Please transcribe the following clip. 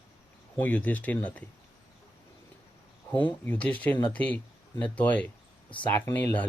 હું યુધિષ્ઠિર નથી. હું યુધિષ્ઠિર નથી ને તોય શાકની લારી.